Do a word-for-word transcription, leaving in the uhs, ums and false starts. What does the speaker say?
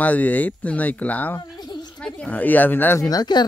Más videíto, no hay clavo. Ah, y al final, al final, ¿qué?